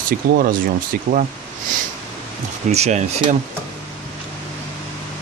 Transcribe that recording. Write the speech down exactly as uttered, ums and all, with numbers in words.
Стекло, разъем стекла. Включаем фен.